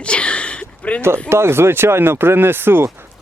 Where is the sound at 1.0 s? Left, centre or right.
Right.